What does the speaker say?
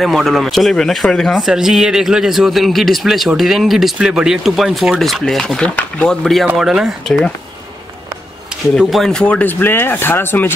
मॉडलों में। चलिए भैया नेक्स्ट प्राइस दिखाना। सर जी ये देख लो, जैसे वो तो इनकी डिस्प्ले छोटी थी, इनकी डिस्प्ले बड़ी है, 2.4 डिस्प्ले है। ओके। बहुत बढ़िया मॉडल है। ठीक है। 2.4 डिस्प्ले है, 1800 में।